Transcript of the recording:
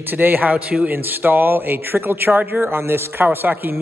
Today, how to install a trickle charger on this Kawasaki